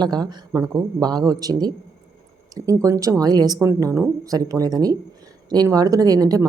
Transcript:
మనకు బాగా వచ్చింది. ఇంకొంచెం ఆయిల్ వేసుకుంటున్నాను సరిపోలేదని. నేను వాడుతున్నది ఏంటంటే.